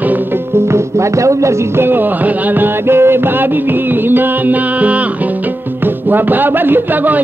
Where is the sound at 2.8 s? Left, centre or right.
Right.